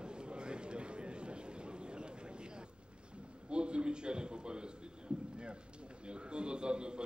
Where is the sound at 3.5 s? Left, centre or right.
Right.